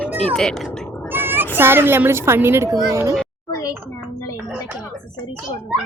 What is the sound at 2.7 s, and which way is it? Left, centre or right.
Speech, right.